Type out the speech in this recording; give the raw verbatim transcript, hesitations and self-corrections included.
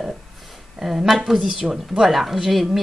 euh, mal positionné. Voilà, j'ai mis.